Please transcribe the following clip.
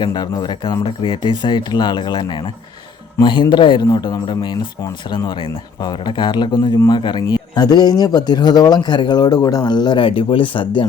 ഉണ്ടായിരുന്നു. ഇവരൊക്കെ നമ്മുടെ ക്രിയേറ്റേഴ്സ് ആയിട്ടുള്ള ആളുകൾ തന്നെയാണ്. മഹീന്ദ്ര ആയിരുന്നു കേട്ടോ നമ്മുടെ മെയിൻ സ്പോൺസർ എന്ന് പറയുന്നത്. അപ്പോൾ അവരുടെ കാറിലൊക്കെ ഒന്ന് ചുമ്മാ കറങ്ങി. അത് കഴിഞ്ഞ് 10-20ഓളം കറികളോട് കൂടെ നല്ലൊരു അടിപൊളി സദ്യ.